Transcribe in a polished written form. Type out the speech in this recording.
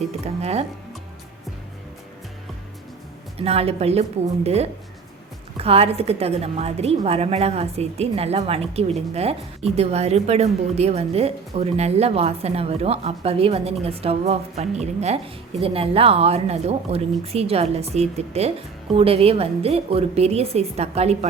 சேர்த்துக்கோங்க. 4 பல்லு பூண்டு, காரத்துக்கு தகுந்த மாதிரி வரமிளகாய் சேர்த்து நல்லா வணக்கி விடுங்க. இது வறுபடும் போதே வந்து ஒரு நல்ல வாசனை வரும். அப்போவே வந்து நீங்கள் ஸ்டவ் ஆஃப் பண்ணிடுங்க. இது நல்லா ஆறுனதும் ஒரு மிக்சி ஜாரில் சேர்த்துட்டு கூடவே வந்து ஒரு பெரிய சைஸ் தக்காளி பழம்.